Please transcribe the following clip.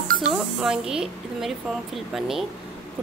பாக்ஸும் வாங்கி இது மாதிரி ஃபார்ம் ஃபில் பண்ணி.